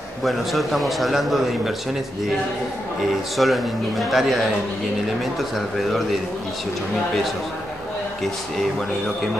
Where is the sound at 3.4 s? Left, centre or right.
Centre.